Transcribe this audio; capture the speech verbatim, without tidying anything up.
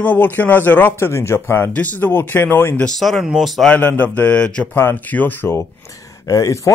Volcano has erupted in Japan. This is the volcano in the southernmost island of the Japan, Kyushu. Uh, it